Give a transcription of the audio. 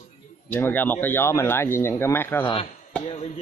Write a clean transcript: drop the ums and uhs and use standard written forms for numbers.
Nhưng mà ra một cái gió mình lái gì những cái mát đó thôi.